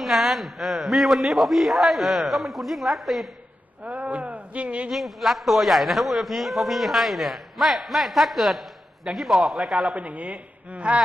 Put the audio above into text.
งาน มีวันนี้เพราะพี่ให้ต้องเป็นคุณยิ่งลักษณ์ติด ยิ่งนี้ยิ่งรักตัวใหญ่นะพูดว่าพี่เพราะพี่ให้เนี่ย ไม่ถ้าเกิดอย่างที่บอกรายการเราเป็นอย่างนี้ถ้า